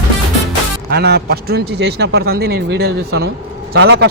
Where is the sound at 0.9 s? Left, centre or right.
Right.